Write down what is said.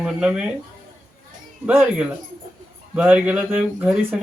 में बाहेर गेला. बाहेर गेला तर घरी.